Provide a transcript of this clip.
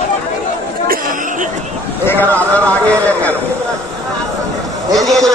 এখানে আপনারা আগে এলেন কেন? এদিকে।